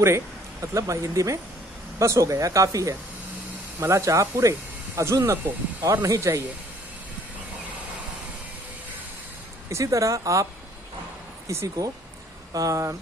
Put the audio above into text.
पुरे मतलब हिंदी में बस हो गया, काफ़ी है। मला चहा पुरे, अजून नको, और नहीं चाहिए। इसी तरह आप किसी को